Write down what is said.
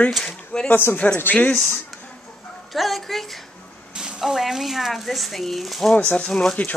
What is That's some feta cheese. Do I like Greek? Oh, and we have this thingy. Oh, is that some Lucky Charms?